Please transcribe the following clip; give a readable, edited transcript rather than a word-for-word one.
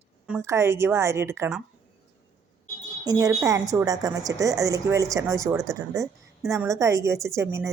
നമുക്ക് കഴുകി വാരിയെടുക്കണം. ഇനി ഒരു പാൻ ചൂടാക്കാൻ വെച്ചിട്ട് അതിലേക്ക് വെളിച്ചെണ്ണ ഒഴിച്ച് കൊടുത്തിട്ടുണ്ട്. ഇനി നമ്മൾ കഴുകി വെച്ച ചെമ്മീൻ.